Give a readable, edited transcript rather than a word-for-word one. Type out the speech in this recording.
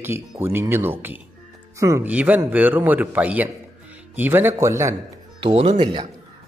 കുനിഞ്ഞു നോക്കി. ഇവൻ വെറുമൊരു പയ്യൻ, ഇവനെ കൊല്ലാൻ തോന്നുന്നില്ല.